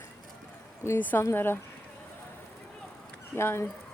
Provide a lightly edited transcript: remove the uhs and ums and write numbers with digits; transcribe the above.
Bu insanlara. Yani.